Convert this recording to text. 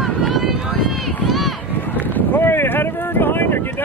Corey, ahead of her, behind her, get down.